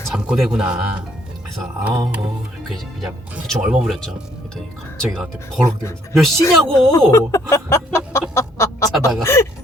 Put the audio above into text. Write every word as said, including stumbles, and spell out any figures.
잠꼬대구나. 그래서 아 어, 이렇게 그냥 대충 얼버무렸죠. 그랬더니 갑자기 나한테 버럭대면서 몇 시냐고 자다가.